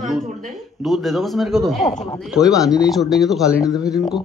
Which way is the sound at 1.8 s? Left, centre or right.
Centre.